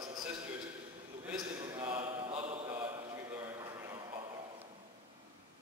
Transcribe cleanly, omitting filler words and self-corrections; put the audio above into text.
And sisters, the wisdom of God, the love of God, which we learned in our Father.